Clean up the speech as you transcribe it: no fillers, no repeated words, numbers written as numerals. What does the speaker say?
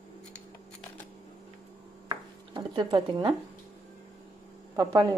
அடுத்து பார்த்திங்கன்னா பப்பாளி.